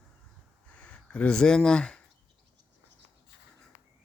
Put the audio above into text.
Резина.